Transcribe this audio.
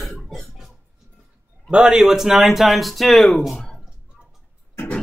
Buddy, what's 9 times 2?